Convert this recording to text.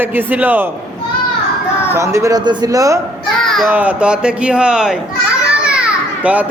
কি ছিল? সন্দীপের হাতে ছিল ত। ততে কি হয়? ততে।